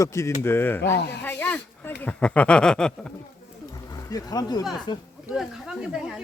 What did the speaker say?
길인데. 야, 이게 다람쥐 어디 갔어? 가방에.